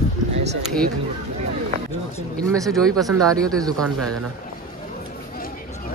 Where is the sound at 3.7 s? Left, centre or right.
Centre.